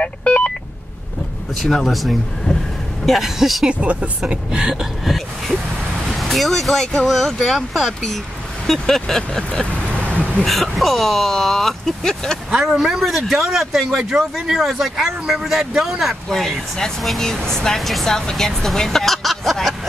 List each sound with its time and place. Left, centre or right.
0.0 s telephone dialing: left
1.6 s speech: centre
3.6 s speech: right; by 9.4 s centre
9.4 s vehicle: centre
10.4 s speech: centre
12.4 s speech: centre
16.3 s speech: centre